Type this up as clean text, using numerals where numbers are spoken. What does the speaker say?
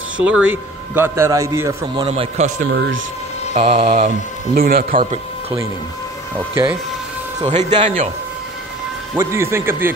Slurry. Got that idea from one of my customers, Luna Carpet Cleaning. Okay, so hey Daniel, what do you think of the